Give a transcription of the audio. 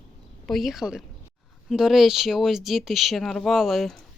Поїхали. До речі, ось діти ще нарвали.